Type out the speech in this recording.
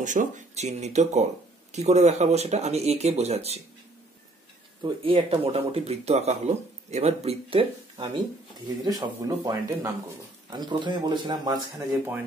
অংশ চিহ্নিত করো। কি করে দেখাবো সেটা আমি একে বোঝাচ্ছি। তো এ একটা মোটামুটি বৃত্ত আঁকা হলো। এবার বৃত্তের আমি ধীরে ধীরে সবগুলো পয়েন্টের নাম করব। আমি প্রথমে বলেছিলাম মাঝখানে যে পয়েন্ট।